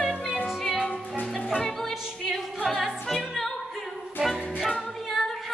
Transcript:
Into the privileged few plus you know who. How the other.